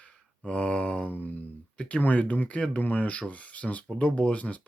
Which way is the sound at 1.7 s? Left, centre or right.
Left.